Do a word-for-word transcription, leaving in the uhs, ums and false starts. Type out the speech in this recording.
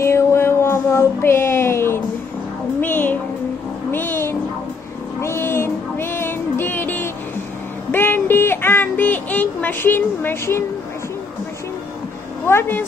Pain. Me, mean, mean, mean, Didi, Bendy and the Ink Machine, machine, machine, machine. What is